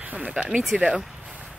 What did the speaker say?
Oh my god, me too though.